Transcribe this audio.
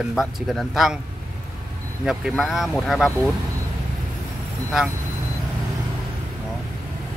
Bạn chỉ cần ấn thăng, nhập cái mã 1234, ấn thăng. Đó.